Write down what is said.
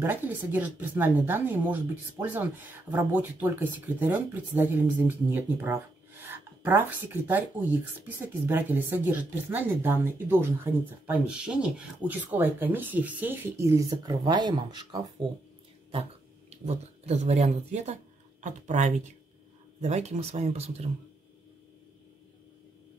Избирателей содержит персональные данные и может быть использован в работе только секретарем, председателем, заместителем. Нет, не прав. Прав секретарь УИК. Список избирателей содержит персональные данные и должен храниться в помещении участковой комиссии, в сейфе или закрываемом шкафу. Так, вот этот вариант ответа отправить. Давайте мы с вами посмотрим.